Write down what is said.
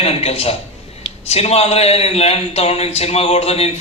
ನನ್ನ ಕೆಲಸ. ಸಿನಿಮಾ ಅಂದರೆ ನೀನು ಲ್ಯಾಂಡ್ ತೊಗೊಂಡು ನೀನು ಸಿನಿಮಾಗೆ ಹೊಡೆದು ನೀನು.